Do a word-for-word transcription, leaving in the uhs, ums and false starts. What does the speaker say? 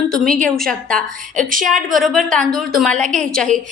तुम्ही घेऊ शकता. एकशे आठ बरोबर तांदूळ तुम्हाला घ्यायचे आहे.